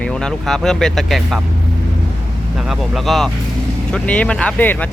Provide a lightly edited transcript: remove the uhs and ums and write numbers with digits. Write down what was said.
นิ้วนะลูกค้าเพิ่มเป็นตะแกรงปรับ นะครับผมแล้วก็ ชุดนี้มันอัปเดตมา